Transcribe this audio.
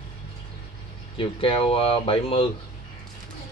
Chiều cao 70.